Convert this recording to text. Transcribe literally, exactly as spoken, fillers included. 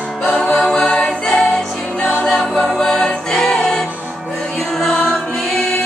But we're worth it, you know that we're worth it. Will you love me?